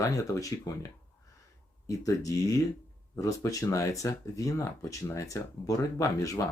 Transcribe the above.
Та очікування. І тоді розпочинається війна, починається боротьба між вами.